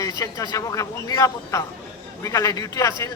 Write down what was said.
স্বেচ্ছাসেবক এবং নিরাপত্তা বিকালে ডিউটি আছিল।